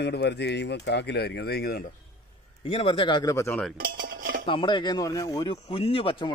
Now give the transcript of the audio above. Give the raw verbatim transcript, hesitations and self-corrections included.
അങ്ങോട്ട് പറിച്ച് കഴിയുമ്പോൾ കാക്കിലായിരിക്കും. അത് ഇങ്ങനെ കണ്ടോ, ഇങ്ങനെ പറിച്ചാൽ കാക്കിലോ പച്ചമുളകായിരിക്കും. നമ്മുടെയൊക്കെ എന്ന് പറഞ്ഞാൽ ഒരു കുഞ്ഞ് പച്ചമുളക്.